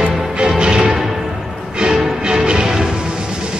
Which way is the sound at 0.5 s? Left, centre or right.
Right.